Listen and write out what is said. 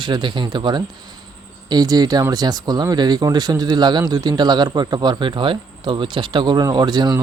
সেটা দেখে নিতে পারেন। এই যে এটা আমরা চেঞ্জ করলাম, এটা রিকমেন্ডেশন যদি লাগান 2-3টা লাগার পর একটা পারফেক্ট হয়, তবে চেষ্টা করবেন অরিজিনাল।